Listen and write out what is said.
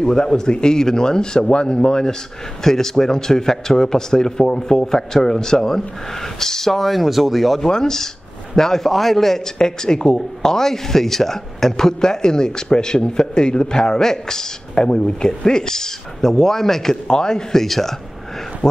Well, that was the even one, so 1 minus theta squared on 2 factorial plus theta 4 on 4 factorial and so on. Sine was all the odd ones. Now, if I let x equal I theta and put that in the expression for e to the power of x, and we would get this. Now, why make it I theta?